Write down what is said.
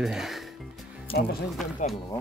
Vamos a intentarlo.